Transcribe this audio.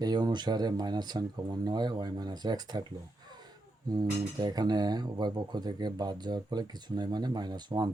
এই অনুসারে minus sign common নয়, Y minus x থাকলো। তো এখানে উভয় পক্ষ থেকে বাদ যাওয়ার ফলে কিছু নয়, মানে -1।